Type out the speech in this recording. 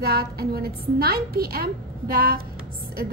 That, and when it's 9 p.m., the